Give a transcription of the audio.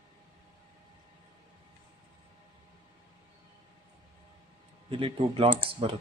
ಇಲ್ಲಿ 2 ಬ್ಲಾಕ್ಸ್ ಬರುತ್ತೆ.